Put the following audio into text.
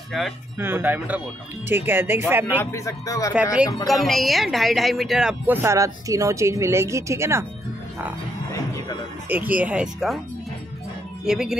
Shirt और 2.5 metre bottom. ठीक है, देख फैब्रिक भी सकते हो, फैब्रिक कम नहीं है, 2.5-2.5 मीटर आपको सारा तीनों चीज मिलेगी, ठीक है ना। हाँ, एक ये है इसका, ये भी।